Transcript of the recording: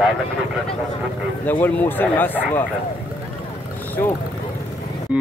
هذا هو الموسم مع الصباح. شوف.